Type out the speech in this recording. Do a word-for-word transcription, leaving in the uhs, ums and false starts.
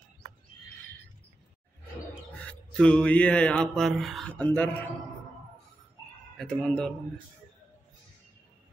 तो ये है यहाँ पर अंदर।